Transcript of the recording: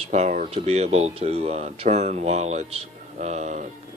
Power to be able to turn while it's